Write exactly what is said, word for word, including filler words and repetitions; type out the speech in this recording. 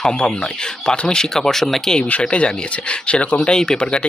সম্ভব নয়। প্রাথমিক শিক্ষা পর্ষদ নাকি এই বিষয়টা জানিয়েছে। সেরকমটাই এই পেপার কাটিং।